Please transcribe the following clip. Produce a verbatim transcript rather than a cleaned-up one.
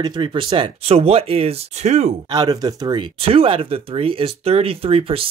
thirty-three percent. So what is two out of the three? Two out of the three is thirty-three percent.